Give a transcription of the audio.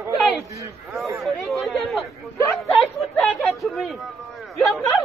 State. Don't say Futseke to me. You have no